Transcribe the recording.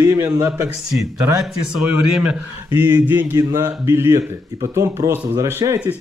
Время на такси, тратьте свое время и деньги на билеты. И потом просто возвращаетесь.